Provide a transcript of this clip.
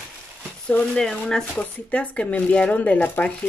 Son de unas cositas que me enviaron de la página.